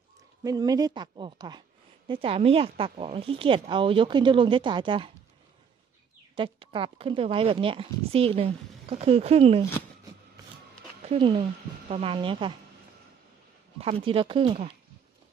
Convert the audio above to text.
ไม่ได้ตักออกค่ะ จ๊ะจ๋าไม่อยากตักออกแล้วขี้เกียจเอายกขึ้นยกลงจ๊ะจ๋าจะกลับขึ้นไปไว้แบบเนี้ยซีกหนึ่งก็คือครึ่งหนึ่ง ครึ่งหนึ่งประมาณนี้ค่ะ ทำทีละครึ่งค่ะ